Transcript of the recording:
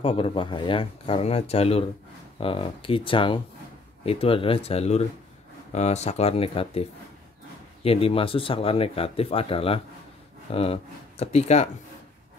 Berbahaya? Karena jalur kijang itu adalah jalur saklar negatif. Yang dimaksud saklar negatif adalah ketika